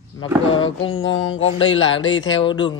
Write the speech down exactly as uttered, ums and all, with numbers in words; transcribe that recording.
Mà con con, con đi là đi theo đường.